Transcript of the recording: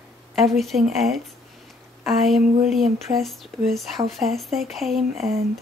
everything else. I am really impressed with how fast they came and